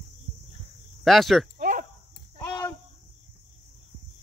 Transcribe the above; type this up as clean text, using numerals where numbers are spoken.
Faster. Up. On.